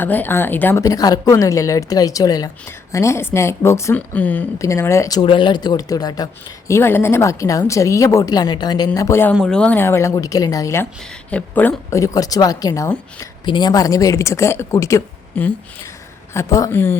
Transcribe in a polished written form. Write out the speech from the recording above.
അപ്പോൾ ഇതാകുമ്പോൾ പിന്നെ കറക്കമൊന്നുമില്ലല്ലോ, എടുത്ത് കഴിച്ചോളുമല്ലോ. അങ്ങനെ സ്നാക്ക് ബോക്സും പിന്നെ നമ്മുടെ ചൂടുവെള്ളം എടുത്ത് കൊടുത്തു വിടാം കേട്ടോ. ഈ വെള്ളം തന്നെ ബാക്കിയുണ്ടാവും. ചെറിയ ബോട്ടിലാണ് കേട്ടോ അവന്റെ. എന്നാൽ പോലും അവൻ മുഴുവൻ അങ്ങനെ ആ വെള്ളം കുടിക്കലുണ്ടാവില്ല, എപ്പോഴും ഒരു കുറച്ച് ബാക്കിയുണ്ടാവും. പിന്നെ ഞാൻ പറഞ്ഞ് പേടിപ്പിച്ചൊക്കെ കുടിക്കും. അപ്പോൾ.